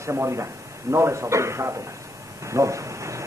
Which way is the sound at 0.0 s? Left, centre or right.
Right.